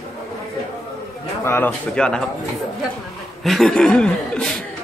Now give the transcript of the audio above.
มาเราสุดยอดนะครับ